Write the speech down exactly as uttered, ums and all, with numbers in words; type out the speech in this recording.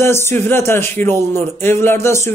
Süfrə təşkil olunur. Evlərdə süfrə.